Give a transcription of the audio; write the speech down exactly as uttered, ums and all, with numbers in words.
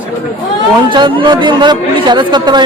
পঞ্চান্ন দিন ধরে পুলিশ অ্যারেস্ট করতে পারে।